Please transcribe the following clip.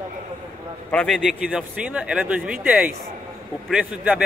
Para vender aqui na oficina, ela é 2010. O preço da